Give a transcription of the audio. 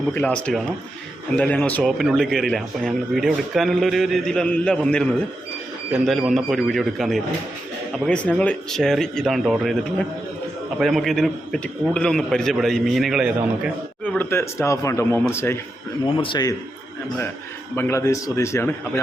നമുക്ക് ലാസ്റ്റ് കാണാം. എന്തായാലും ഞങ്ങൾ ഷോപ്പിനുള്ളിൽ കയറിയില്ല. അപ്പോൾ ഞങ്ങൾ വീഡിയോ എടുക്കാനുള്ളൊരു രീതിയിലല്ല വന്നിരുന്നത്. അപ്പോൾ എന്തായാലും വന്നപ്പോൾ ഒരു വീഡിയോ എടുക്കാമെന്ന് കരുതി. അപ്പോൾ ഗൈസ്, ഞങ്ങൾ ഷെയർ ഇതാണ് ഓർഡർ ചെയ്തിട്ടുള്ളത്. അപ്പോൾ നമുക്ക് ഇതിനെ പറ്റി കൂടുതലൊന്ന് പരിചയപ്പെടാം, ഈ മീനുകൾ ഏതാണെന്നൊക്കെ. ഇവിടുത്തെ സ്റ്റാഫാണ് കേട്ടോ മുഹമ്മദ് ഷഹീദ്, നമ്മുടെ ബംഗ്ലാദേശ് സ്വദേശിയാണ്. അപ്പോൾ.